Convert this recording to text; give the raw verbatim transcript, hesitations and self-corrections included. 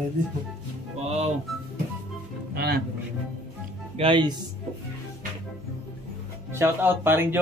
Wow. Ano? Guys. Shout out paring Joe.